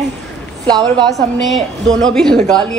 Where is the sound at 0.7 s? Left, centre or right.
Centre.